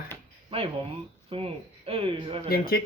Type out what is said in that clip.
ไม่ผมเพิ่งเออไม่เป็นไร เรียงทิก